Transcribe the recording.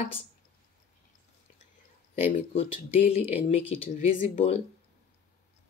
Let me go to daily and make it visible.